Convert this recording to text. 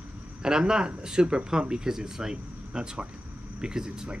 And I'm not super pumped because it's like, that's why. Because it's like